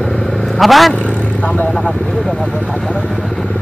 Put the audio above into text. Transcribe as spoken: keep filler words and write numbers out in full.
Apaan? Tambah enakan sendiri udah nggak buat pacaran.